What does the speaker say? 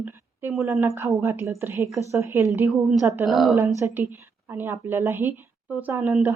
ते मुलांना खाऊ घातलं तर हे कसं हेल्दी होऊन जातं ना मुलांसाठी आणि आपल्यालाही तोच आनंद.